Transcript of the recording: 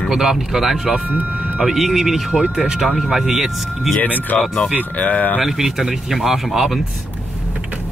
Konnte aber auch nicht gerade einschlafen. Aber irgendwie bin ich heute erstaunlicherweise jetzt, in diesem Moment gerade noch fit. Ja. Wahrscheinlich bin ich dann richtig am Arsch am Abend.